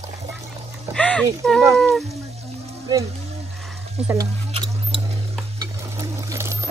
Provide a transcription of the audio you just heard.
Hey, simba. Isa lang.